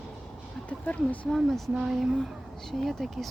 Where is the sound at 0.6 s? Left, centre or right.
Centre.